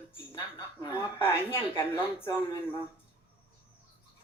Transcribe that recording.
กินน้ำเนาะ หัวปลาเฮี้ยงกันลองซองแม่นบ่